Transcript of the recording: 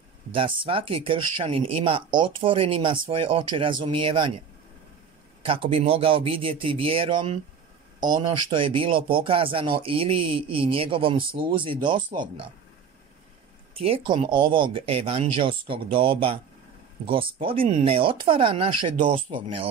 Da svaki kršćanin ima otvorenima svoje oči razumijevanja, kako bi mogao vidjeti vjerom ono što je bilo pokazano Iliji i njegovom sluzi doslovno. Tijekom ovog evanđeoskog doba Gospodin ne otvara naše doslovne